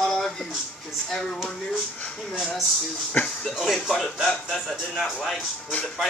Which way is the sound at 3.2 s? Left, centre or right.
Centre.